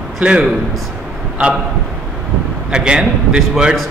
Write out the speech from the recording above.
Clothes. अब again this words.